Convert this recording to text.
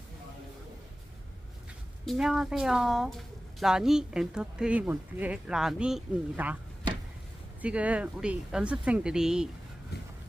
안녕하세요. 라니 엔터테인먼트의 라니입니다. 지금 우리 연습생들이